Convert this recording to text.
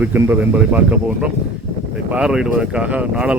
இருக்கின்றது என்பதை பார்க்க போகின்றோம். இதை பார்வையிடுவதற்காக.